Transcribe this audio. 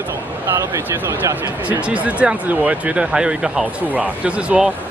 种大家都可以接受的价钱。其实这样子，我觉得还有一个好处啦，就是说。